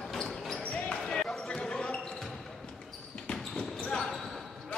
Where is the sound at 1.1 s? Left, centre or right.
Centre.